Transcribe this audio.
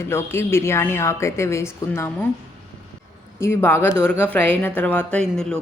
ఇందులోకి బిర్యానీ ఆకు అయితే వేసుకుందాము. ఇవి బాగా దోరగా ఫ్రై అయిన తర్వాత ఇందులో.